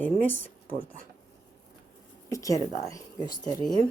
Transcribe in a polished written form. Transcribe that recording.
Burada. Bir kere daha göstereyim.